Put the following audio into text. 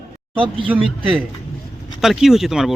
সব কিছু মিথ্যে। তাহলে কি হয়েছে তোমার বউ?